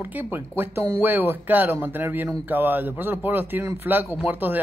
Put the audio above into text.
¿Por qué? Porque cuesta un huevo, es caro mantener bien un caballo. Por eso los pueblos tienen flacos, muertos de